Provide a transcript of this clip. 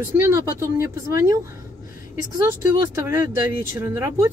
Смену, а потом мне позвонил и сказал, что его оставляют до вечера на работе.